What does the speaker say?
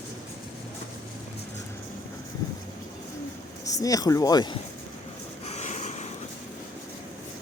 Сніг у Львові.